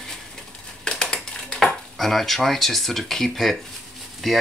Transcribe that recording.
And I try to sort of keep it, the